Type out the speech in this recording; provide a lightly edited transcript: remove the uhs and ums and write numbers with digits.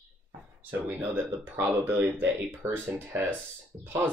So we know that the probability that a person tests positive.